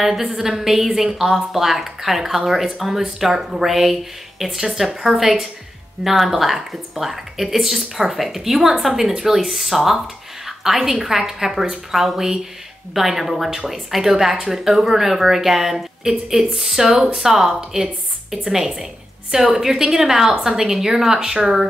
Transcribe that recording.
This is an amazing off-black kind of color. It's almost dark gray. It's just a perfect non-black that's black. It's just perfect. If you want something that's really soft, I think Cracked Pepper is probably my number one choice. I go back to it over and over again. It's so soft, it's amazing. So if you're thinking about something and you're not sure